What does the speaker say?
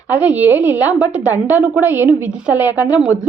ಆದರೆ ಹೇಳಿಲ್ಲ. ಬಟ್ ದಂಡನೂ ಕೂಡ ಏನು ವಿಧಿಸಲ್ಲ, ಯಾಕಂದರೆ ಮೊದಲು.